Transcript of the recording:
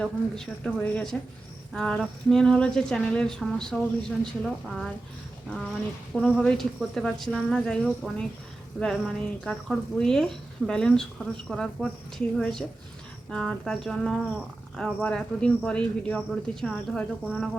এরকম কিছু একটা হয়ে গেছে। আর মেন হলো যে চ্যানেলের সমস্যাও ভীষণ ছিল, আর মানে কোনোভাবেই ঠিক করতে পারছিলাম না। যাই হোক, অনেক মানে কাঠখড় পুড়িয়ে ব্যালেন্স খরচ করার পর ঠিক হয়েছে। আর তার জন্য আবার এতদিন পরেই ভিডিও আপলোড দিচ্ছি, নয়তো হয়তো কোনো না।